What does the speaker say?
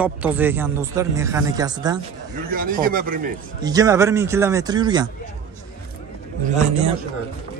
Top toza ekan, do'stlar, mexanikasidan. Yurgani 21 ming. 21 ming kilometr yurgan. Yurgani ham.